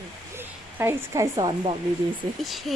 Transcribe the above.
ใครสอนบอกดีๆสิ